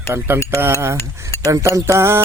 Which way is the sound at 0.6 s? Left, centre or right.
Right.